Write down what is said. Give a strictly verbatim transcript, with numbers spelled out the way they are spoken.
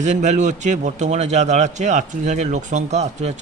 Present value হচ্ছে বর্তমানে যা দাঁড়াচ্ছে আটচল্লিশ হাজার লোক সংখ্যা, আটচল্লিশ।